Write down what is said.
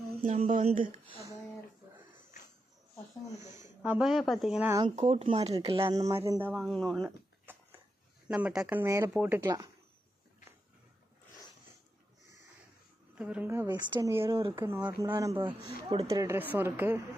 நம்ம வந்து அபாயா பார்த்தீங்கன்னா கோட் மாதிரி இருக்குல்ல, அந்த மாதிரி இருந்தால் வாங்கணும்னு நம்ம டக்குன்னு மேலே போட்டுக்கலாம். பாருங்க, வெஸ்டர்ன் வியரும் இருக்குது, நார்மலாக நம்ம உடுத்துகிற ட்ரெஸ்ஸும் இருக்குது.